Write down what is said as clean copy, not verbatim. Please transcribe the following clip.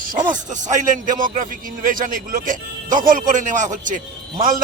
সমস্ত silent demographic invasion এগুলোকে দখল করে নেওয়া হচ্ছে। মালদা।